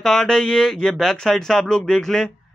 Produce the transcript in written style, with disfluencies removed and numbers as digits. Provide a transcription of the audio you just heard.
Card है ये back side से आप लोग देख लें।